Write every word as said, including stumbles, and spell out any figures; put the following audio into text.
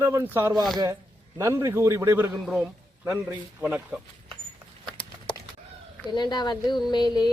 சார்பாக நன்றி கூறி விடைபெறுகின்றோம். நன்றி, வணக்கம். என்னண்டா வந்து உண்மையிலேயே.